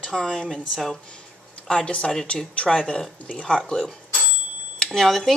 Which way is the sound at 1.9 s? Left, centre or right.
Left.